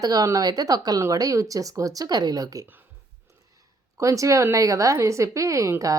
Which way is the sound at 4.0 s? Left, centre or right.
Right.